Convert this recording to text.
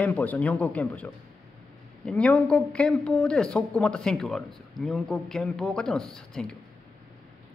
憲法でしょ、日本国憲法でしょ。で、日本国憲法で速攻また選挙があるんですよ。日本国憲法下での選挙。